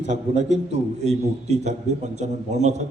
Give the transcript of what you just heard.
থাকবো না, কিন্তু এই মূর্তি থাকবে, পঞ্চানন বর্মা থাকবে।